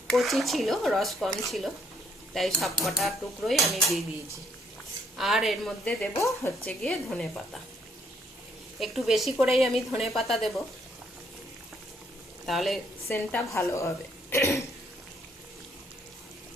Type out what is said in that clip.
কচি ছিল, রস কম ছিল, তাই সব কটা টুকরোই আমি দিয়ে দিয়েছি। আর এর মধ্যে দেব হচ্ছে গিয়ে ধনে পাতা। একটু বেশি করেই আমি ধনে পাতা দেব, তাহলে সেন্টটা ভালো হবে।